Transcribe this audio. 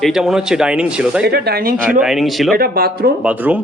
এইটা মনে হচ্ছে ডাইনিং ছিল, তাই? এটা ডাইনিং ছিল। ডাইনিং ছিল। এটা বাথরুম। বাথরুম।